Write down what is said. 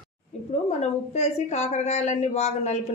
ఇప్పుడు మనం ఉప్పేసి కాకరకాయలన్నీ బాగా నలిపి.